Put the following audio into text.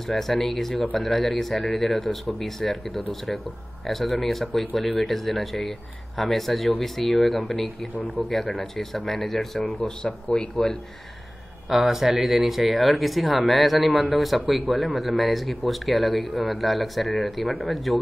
तो ऐसा नहीं किसी को 15,000 की सैलरी दे रहे हो तो उसको 20,000 की दो दूसरे को, ऐसा तो नहीं है। सबको इक्वली वेटेज देना चाहिए हमेशा। जो भी सीईओ है कंपनी की, तो उनको क्या करना चाहिए, सब मैनेजर्स है उनको सबको इक्वल सैलरी देनी चाहिए। अगर किसी, हाँ मैं ऐसा नहीं मानता हूँ कि सबको इक्वल है, मतलब मैनेजर की पोस्ट की अलग, मतलब अलग सैलरी रहती है, मतलब जो।